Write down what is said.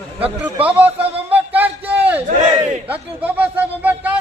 Doctor Babasaheb Ambedkar K, doctor Babasaheb Ambedkar.